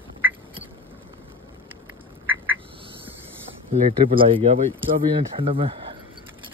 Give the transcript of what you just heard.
लेटरी पिलाई गया भाई अभी ठंड में।